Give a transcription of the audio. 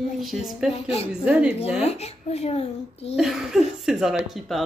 J'espère que vous allez bien. Aujourd'hui. C'est Zara qui parle.